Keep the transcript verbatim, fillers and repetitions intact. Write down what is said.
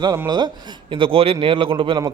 நம்மளை இந்த கோரியை நேரில் கொண்டு போய் நம்ம.